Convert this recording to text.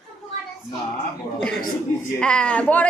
হ্যাঁ, বড়।